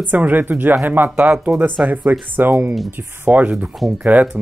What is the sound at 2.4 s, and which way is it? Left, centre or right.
Speech, right.